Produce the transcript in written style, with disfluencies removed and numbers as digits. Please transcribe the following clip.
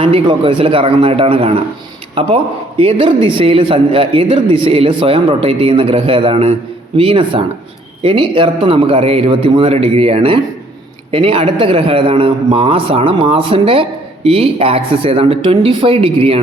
Anti clock വൈസിൽ കറങ്ങുന്നതായിട്ടാണ് കാണുക. അപ്പോൾ എതിർ ദിശയിൽ സ്വയം റൊട്ടേറ്റ് ചെയ്യുന്ന ഗ്രഹം ഏതാണ്? വീനസ് ആണ്. ഇനി എർത്ത് നമുക്കറിയാം 23.5 ഡിഗ്രിയാണ്. ഇനി അടുത്ത ഗ്രഹം ഏതാണ്? മാസാണ്. മാസിന്റെ ഈ ആക്സിസ് ഏതാണ്ട് 25 ഡിഗ്രിയാണ്.